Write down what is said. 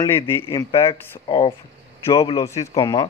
Only the impacts of job losses, comma,